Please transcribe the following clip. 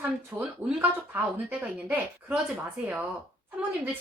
삼촌, 온 가족 다 오는 때가 있는데 그러지 마세요. 산모님들.